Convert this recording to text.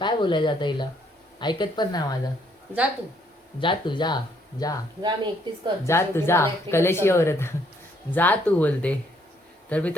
काय बोलायचं आता हिला? ऐकत पण नाही माझा. जा तू. जा तू, जा जा. जा, मी एकटीच करते. शेवटी जा तू जा. मला एकटीलाच कलेशी औरत, जा तू बोलते. तर.